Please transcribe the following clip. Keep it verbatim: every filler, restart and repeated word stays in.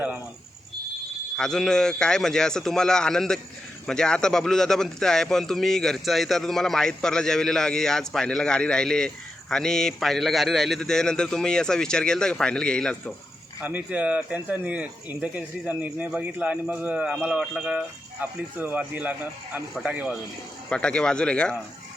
आम्हाला. अजून अ, काय म्हणजे असं तुम्हाला आनंद, म्हणजे आता बबलू दादा पण तिथं आहे, पण तुम्ही घरचा इथं आता तुम्हाला माहीत पडला ज्या वेळेला की आज फायनलला गाडी राहिले आणि फायनलला गाडी राहिली, तर त्याच्यानंतर तुम्ही असा विचार केला का फायनल घेईल असतो? आम्ही त्या- त्यांचा नि हिंदकेसरीचा निर्णय बघितला आणि मग आम्हाला वाटलं का आपलीच वादी लागणार. आम्ही फटाके वाजवले. फटाके वाजवले का? हां.